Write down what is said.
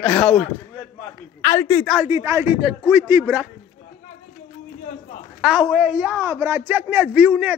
Au. Altyd, altyd, altyd. Ek quit, bra. Awe, ja, bra. Check net, view net.